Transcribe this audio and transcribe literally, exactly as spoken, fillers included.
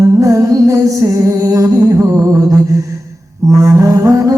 ನನ್ನಲ್ಲೇ ಸೇರಿ ಹೋದೆ ಮನವನು.